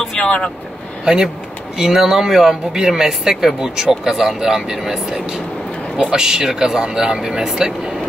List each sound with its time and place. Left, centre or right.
0.2 s speech: left
1.0 s speech: centre